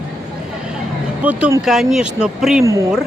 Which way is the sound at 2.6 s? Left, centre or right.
Centre.